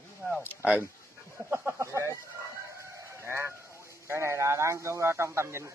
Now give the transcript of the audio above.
Ừ. Nè, cái này là đang vô trong tầm nhìn.